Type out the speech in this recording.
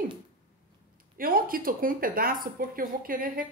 Eu aqui tô com um pedaço porque eu vou querer